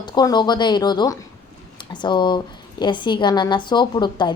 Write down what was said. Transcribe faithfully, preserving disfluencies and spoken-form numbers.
ಹೊತ್ಕೊಂಡು ಹೋಗೋದೇ ಇರೋದು. ಸೊ ಎಸ್, ಈಗ ನನ್ನ ಸೋಪ್ ಹುಡುಕ್ತಾ.